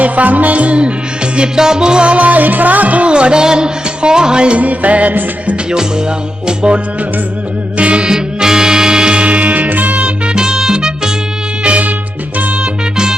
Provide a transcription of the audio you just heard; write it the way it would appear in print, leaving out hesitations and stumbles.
ฟังแน่น หยิบดอกบัวไหว้พระทั่วแดน ขอให้มีแฟนอยู่เมืองอุบล